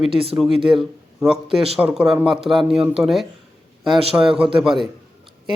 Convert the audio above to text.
Diabetes রোগীদের রক্তে শর্করার মাত্রা নিয়ন্ত্রণে সহায়ক হতে পারে।